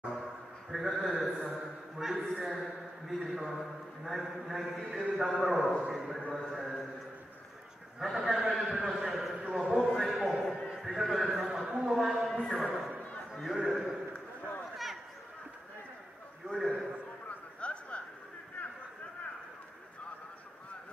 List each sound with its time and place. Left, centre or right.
0.1 s a man's voice: centre
8.0 s a man's voice: centre
16.4 s a man's voice: centre
17.6 s a sound: left